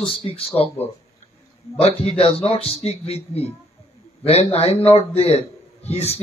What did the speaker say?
Speaks Kokborok, but he does not speak with me. When I'm not there, he speaks.